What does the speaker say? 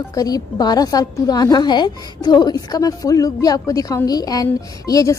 करीब 12 साल पुराना है, तो इसका मैं फुल लुक भी आपको दिखाऊंगी। एंड ये जो